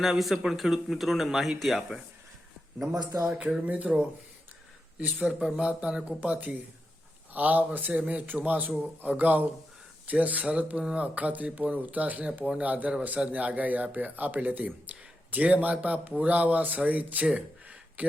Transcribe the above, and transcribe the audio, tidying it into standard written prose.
એના વિશે પણ ખેડૂત મિત્રોને માહિતી આપે. નમસ્કાર ખેડૂત મિત્રો, ઈશ્વર પરમાત્માની કૃપાથી આ વર્ષે મેં ચોમાસું અગાઉ જે શરદ પૂર્ણિમા, અખાત્રી પૌર્ણિમા, ઉત્તરાયણ પૌર્ણિમા આધારે વરસાદની આગાહી આપેલી હતી, જે મારી પાસે પુરાવા સહિત છે કે.